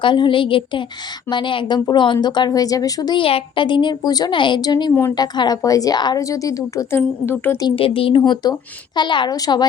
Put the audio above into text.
সকাল হলেই গেটটা মানে একদম পুরো অন্ধকার হয়ে যাবে। শুধু এই একটা দিনের পুজো না, এর জন্যই মনটা খারাপ হয় যে আরও যদি দুটো তিনটে দিন হতো তাহলে আরও সবাই।